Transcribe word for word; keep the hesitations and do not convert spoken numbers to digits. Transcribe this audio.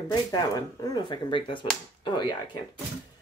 Break that one. I don't know if I can break this one. Oh yeah, I can.